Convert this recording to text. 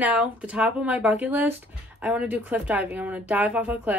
Now, the top of my bucket list, I want to do cliff diving. I want to dive off a cliff.